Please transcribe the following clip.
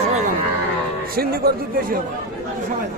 সবাই জানে সিন্ধি করে দুধ বেশি হবে।